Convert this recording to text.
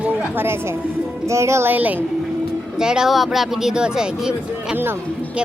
બહુ ફરે છે જયડો લઈ લઈને. જયડો આપણે આપી દીધો છે ગિફ્ટ એમનો કે.